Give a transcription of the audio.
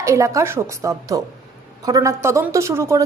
এলাকা শোকস্তব্ধ। ঘটনার তদন্ত শুরু করে।